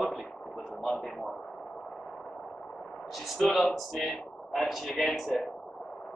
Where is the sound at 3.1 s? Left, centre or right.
Centre.